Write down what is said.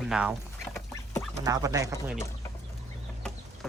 หนาว มันหนาวปานใดครับมื้อนี้